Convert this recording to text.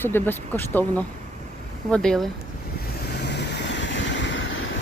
Сюди безкоштовно водили.